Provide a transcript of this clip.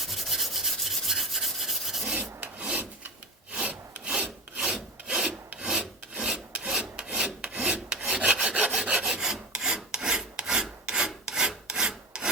(no speech)